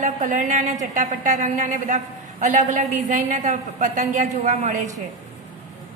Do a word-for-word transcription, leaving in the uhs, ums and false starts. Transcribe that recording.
અલગ કલરના અને ચટ્ટાપટ્ટા રંગના અને બધા અલગ અલગ ડિઝાઇનના પતંગિયા જોવા મળે છે.